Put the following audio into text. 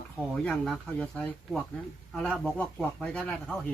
ขออย่างนะ เขาจะใช้กวักนั้น เอาละ บอกว่ากวักไปก็ได้ แต่เขาเห็น